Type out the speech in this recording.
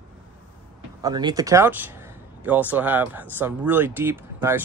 Underneath the couch, you also have some really deep, nice